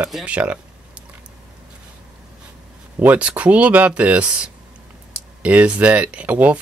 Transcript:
Shut up. What's cool about this is that, well,